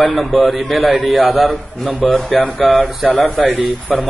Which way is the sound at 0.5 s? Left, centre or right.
Centre.